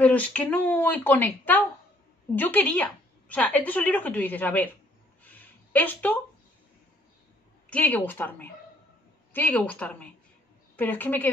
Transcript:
Pero es que no he conectado. Yo quería. O sea, es de esos libros que tú dices, a ver, esto tiene que gustarme. Tiene que gustarme. Pero es que me quedé.